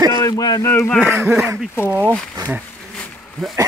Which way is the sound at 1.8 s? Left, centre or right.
Right.